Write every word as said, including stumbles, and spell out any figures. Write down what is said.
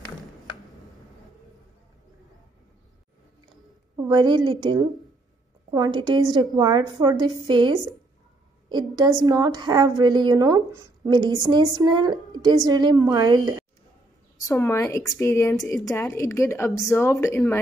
Very little quantity is required for the face. It does not have really, you know, medicinal smell. It is really mild. So my experience is that it get absorbed in my